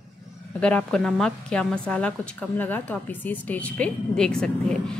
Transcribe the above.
अगर आपको नमक या मसाला कुछ कम लगा तो आप इसी स्टेज पे देख सकते हैं।